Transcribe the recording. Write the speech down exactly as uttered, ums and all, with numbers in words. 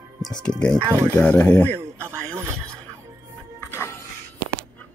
Let's get Gangplank out of here. Will of Ionia.